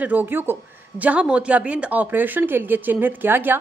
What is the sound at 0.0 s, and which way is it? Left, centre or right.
Speech, right.